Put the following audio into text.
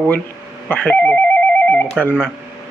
راحت له المكالمة.